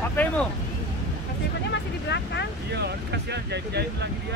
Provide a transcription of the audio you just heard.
HP-mu? Receivernya masih di belakang. Iya, kasihan jahit-jahit lagi dia.